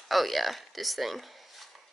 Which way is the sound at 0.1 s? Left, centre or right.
Centre.